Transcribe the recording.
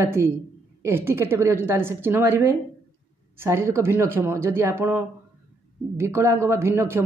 ଜାତି, ST category ଅଛନ୍ତି, ତାହେଲେ ସେଠି ଚିହ୍ନ ମାରିବେ। ଶାରୀରିକ ଭିନ୍ନକ୍ଷମ, ଯଦି ଆପଣ ବିକଳାଙ୍ଗ ବା ଭିନ୍ନକ୍ଷମ।